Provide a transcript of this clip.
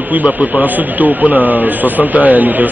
Puis bapréparation kitoko mpona 60 ans ya anniversaire.